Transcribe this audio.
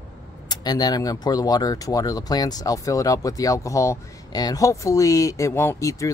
And then I'm going to pour the water to water the plants. I'll fill it up with the alcohol, and hopefully it won't eat through.